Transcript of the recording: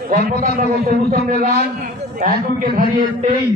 গড়প্রতাপনগর সবুজ সংঘের run 1 wicket হারিয়ে 23।